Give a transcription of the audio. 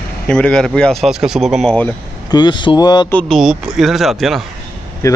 ये मेरे घर पे आसपास का सुबह का माहौल है, क्योंकि सुबह तो धूप इधर से आती है ना।